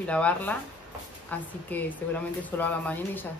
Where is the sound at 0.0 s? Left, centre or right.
Centre.